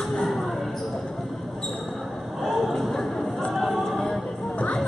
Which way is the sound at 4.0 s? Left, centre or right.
Centre.